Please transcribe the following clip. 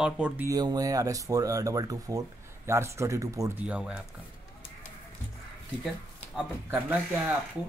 और पोर्ट दिए हुए हैं, RS422 port या RS-232 port दिया हुआ है आपका, ठीक है। अब करना क्या है आपको,